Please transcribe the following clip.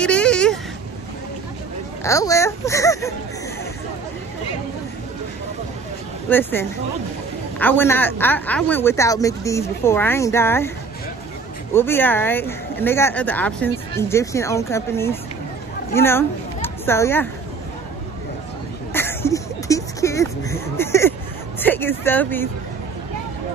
Oh well. Listen, I went without McD's before. I ain't die. We'll be all right. And they got other options, Egyptian owned companies, you know? So yeah. These kids taking selfies.